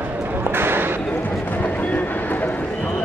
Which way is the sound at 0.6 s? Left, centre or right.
Right.